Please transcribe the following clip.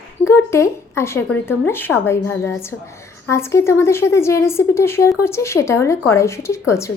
Good day, আশা করি তোমরা সবাই ভালো আছো। আজকে তোমাদের সাথে যে রেসিপিটা শেয়ার করছি সেটা হলো কড়াইশুটির কচুরি।